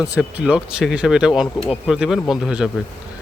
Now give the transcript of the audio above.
Safety lock, সেই হিসাবে এটা অন অফ করে দেবেন, বন্ধ হয়ে যাবে।